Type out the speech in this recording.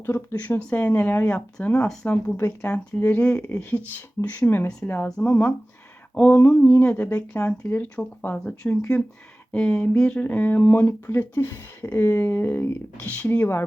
Oturup düşünse neler yaptığını, aslında bu beklentileri hiç düşünmemesi lazım ama onun yine de beklentileri çok fazla. Çünkü bir manipülatif kişiliği var.